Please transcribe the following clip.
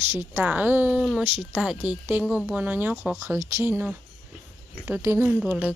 Xì tạ ơ mà xì tạ chỉ tên con bùa nó nhó khó khởi trên nó. Đầu tiên luôn đồ.